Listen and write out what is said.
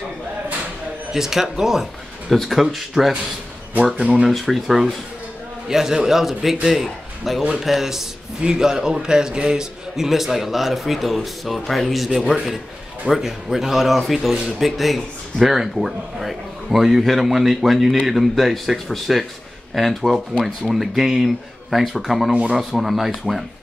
Just kept going. Does Coach stress working on those free throws? Yes, that was a big thing. Like over the past games, we missed like a lot of free throws. So practically we just been working, working, working hard on free throws is a big thing. Very important. Right. Well, you hit them when you needed them today, 6 for 6 and 12 points on the game. Thanks for coming on with us on a nice win.